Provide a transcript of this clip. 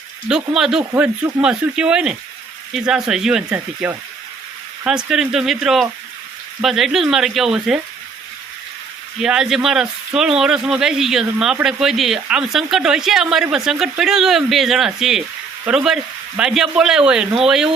દુઃખમાં દુઃખ હોય ને સુખમાં સુખી હોય ને, એ સાચો જીવનસાથી કહેવાય. ખાસ કરીને તો મિત્રો, બસ એટલું જ મારે કહેવું છે કે આજે મારા 16 વર્ષમાં બેસી ગયો છું. આપણે કોઈ દી આમ સંકટ હોય છે, અમારી પર સંકટ પડ્યું જ હોય, એમ બે જણા છીએ, બરોબર? બાજ્યા બોલાય હોય, ન હોય એવું.